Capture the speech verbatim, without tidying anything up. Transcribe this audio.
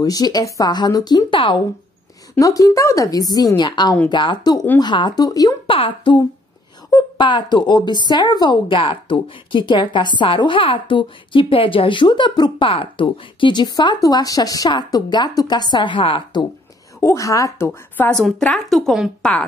Hoje é farra no quintal. No quintal da vizinha há um gato, um rato e um pato. O pato observa o gato, que quer caçar o rato, que pede ajuda pro pato, que de fato acha chato gato caçar rato. O rato faz um trato com o pato.